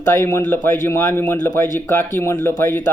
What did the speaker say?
ताई म्हणलं पाहिजे, मामी म्हणलं पाहिजे, काकी म्हणलं पाहिजे.